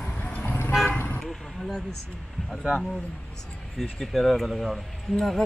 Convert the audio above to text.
అలాగే. अच्छा, 30 की 13 लगा।